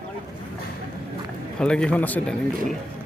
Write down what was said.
ভালেকেইখন আছে dining table.